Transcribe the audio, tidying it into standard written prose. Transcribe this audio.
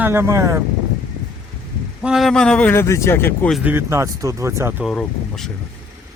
Вона для мене виглядить як якогось 19-20 року машина.